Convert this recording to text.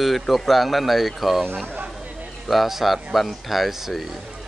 คือตัวปรางด้านในของ ปราสาทบันทายศรี